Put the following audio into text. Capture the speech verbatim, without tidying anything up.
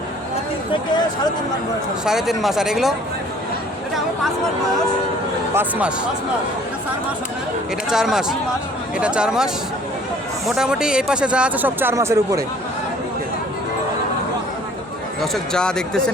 তিন থেকে সাড়ে তিন মাস বয়স হবে। সাড়ে তিন মাস। আর এগুলো? এটা আমার পাঁচ মাস বয়স। পাঁচ মাস। পাঁচ মাস, এটা চার মাস হবে। এটা চার মাস, এটা চার মাস। মোটামুটি এই পাশে যা আছে সব চার মাসের উপরে। দর্শক যা দেখতেছেন।